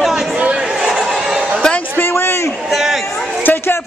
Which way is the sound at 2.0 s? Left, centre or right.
Left.